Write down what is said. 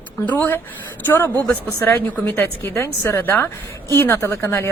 Друге, вчора був безпосередньо комітетський день, середа, і на телеканалі.